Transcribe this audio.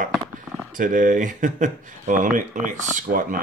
Today. Hold on, let me squat my